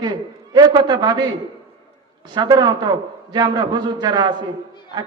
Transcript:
এ কথা ভাবি সাধারণত যে আমরা হুজুর যারা আছি।